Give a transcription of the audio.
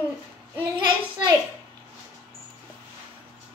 It tastes like.